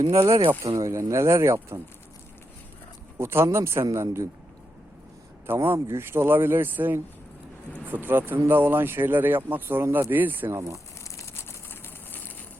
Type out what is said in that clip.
Neler yaptın öyle, neler yaptın? Utandım senden dün. Tamam, güçlü olabilirsin. Fıtratında olan şeyleri yapmak zorunda değilsin ama.